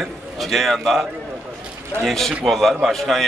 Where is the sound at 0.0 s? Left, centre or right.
Centre.